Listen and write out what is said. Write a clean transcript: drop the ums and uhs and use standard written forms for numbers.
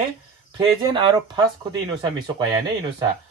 Present aro past-kode inosa mesokaia ne, inosa.